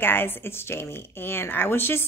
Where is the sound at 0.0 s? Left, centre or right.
Left.